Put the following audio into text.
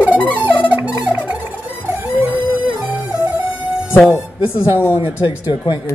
So this is how long it takes to acquaint